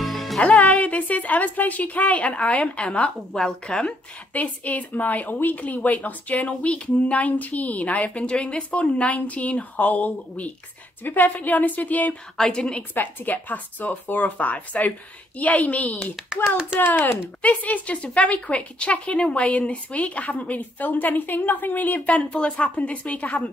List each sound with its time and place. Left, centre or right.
0.0 s music: centre
0.4 s a woman's voice: centre
3.3 s speech: centre
4.3 s a woman's voice: left
12.4 s speech: centre
12.9 s a woman's voice: left
16.8 s speech: left
17.4 s a woman's voice: left